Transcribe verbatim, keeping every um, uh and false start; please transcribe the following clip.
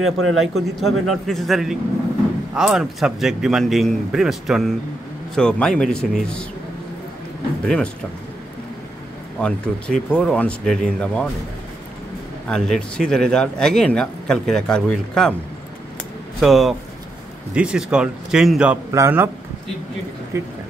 পরে লাইকো দিতে হবে, not necessarily. Our subject demanding brimstone, so my medicine is brimstone. One, two, three, four, once daily in the morning. And let's see the result. Again, Calcarea carb will come. So this is called change of plan of treatment.